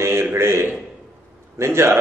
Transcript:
நேயர்களே, நெஞ்சார.